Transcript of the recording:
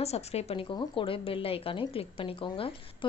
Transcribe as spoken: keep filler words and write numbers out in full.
Subscribe பண்ணிக்கோங்க, கூடவே bell ஐக்கானையும் கிளிக் பண்ணிக்கோங்க. இப்போ